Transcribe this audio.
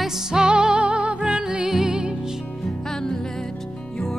Sovereign liege, and let your